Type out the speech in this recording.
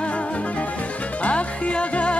Αχ, η αγάπη.